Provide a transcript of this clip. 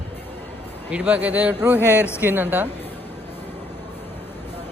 ఇటు పక్క అయితే true hair skin అంట.